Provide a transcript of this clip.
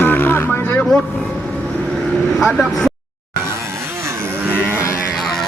บ้านใหม่ชัยพจน์ อันดับ